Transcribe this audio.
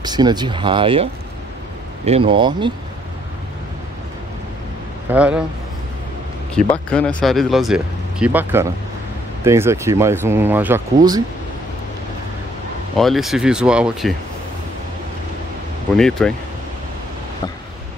Piscina de raia, enorme. Cara, que bacana essa área de lazer, que bacana. Tens aqui mais uma jacuzzi. Olha esse visual aqui. Bonito, hein?